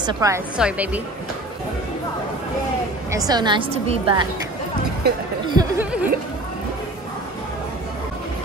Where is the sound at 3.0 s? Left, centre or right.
Centre.